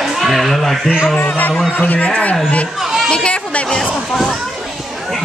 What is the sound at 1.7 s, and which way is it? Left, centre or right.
Speech, left.